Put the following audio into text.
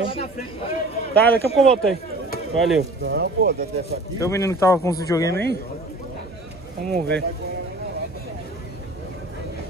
Tá, daqui a pouco eu volto aí. Valeu. Não, pô, dessa aqui. Tem o menino que tava com os videogame aí? Vamos ver.